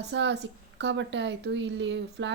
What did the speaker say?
ಕಸ ಸಿಕ್ಕಾಪಟ್ಟೆ ಆಯಿತು ಇಲ್ಲಿ.